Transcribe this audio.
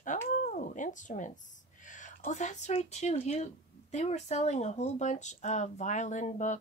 Oh, instruments. Oh, that's right too. They were selling a whole bunch of violin books.